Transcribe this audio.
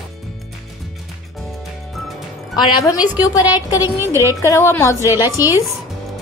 और अब हम इसके ऊपर ऐड करेंगे ग्रेट करा हुआ मोज़रेला चीज़।